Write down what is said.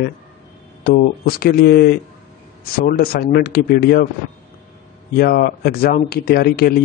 तो उसके लिए सोल्ड असाइनमेंट की PDF या एग्ज़ाम की तैयारी के लिए।